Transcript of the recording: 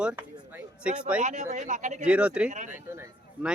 46503.